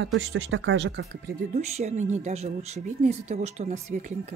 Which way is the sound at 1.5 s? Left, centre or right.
Right.